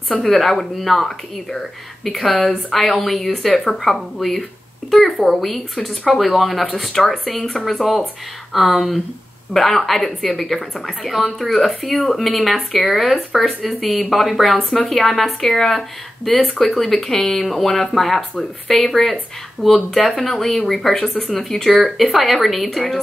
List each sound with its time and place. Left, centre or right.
0.2 s speech: centre
7.8 s speech: centre
8.5 s speech: centre